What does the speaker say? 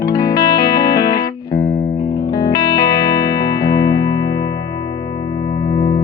(no speech)